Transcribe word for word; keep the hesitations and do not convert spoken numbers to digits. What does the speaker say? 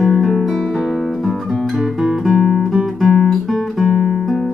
(no speech)